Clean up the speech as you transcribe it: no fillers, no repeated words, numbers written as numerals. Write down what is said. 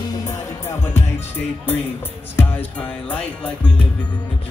The magic how a nightshade green. Skies crying light like we living in the dream.